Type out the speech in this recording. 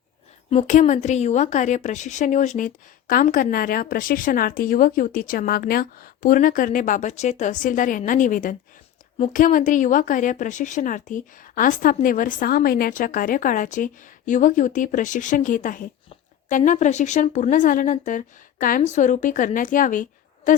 मुख्यमंत्री युवा कार्य प्रशिक्षण योजनेत काम करणाऱ्या प्रशिक्षणार्थी युवक युवतीच्या मागण्या पूर्ण करण्याबाबतचे तहसीलदार यांना निवेदन. मुख्यमंत्री युवा कार्य प्रशिक्षणार्थी आस्थापनेवर 6 महिन्याच्या कार्यकाळाचे युवक युवती प्रशिक्षण घेत आहे. त्यांना प्रशिक्षण पूर्ण झाल्यानंतर कायमस्वरूपी करण्यात यावे.